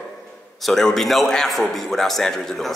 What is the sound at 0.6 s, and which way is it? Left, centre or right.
A man's voice, centre.